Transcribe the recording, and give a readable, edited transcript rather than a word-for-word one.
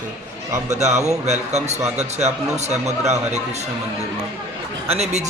તો આપ બધા આવો, welcome, સ્વાગત છે આપનું સેમોદ્રા હરે કૃષ્ણ મંદિરમાં. અને બીજી